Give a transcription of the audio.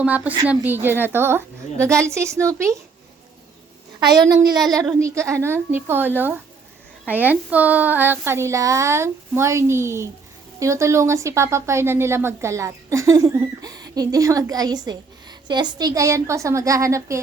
Tumapos ng video na to. Oh. Gagalit si Snoopy. Ayaw nang nilalaro ni Polo. Ayan po ang kanilang morning. Tinutulungan si Papa Fernan nila magkalat. Hindi mag-ayos eh. Si Estig, ayan po sa maghahanap kay